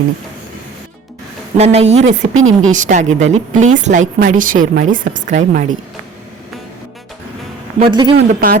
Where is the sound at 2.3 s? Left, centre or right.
Right.